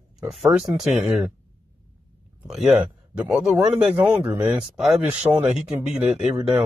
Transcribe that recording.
But 1st and 10 here. But yeah, the other running back's hungry, man. Spivey's showing that he can be that every down.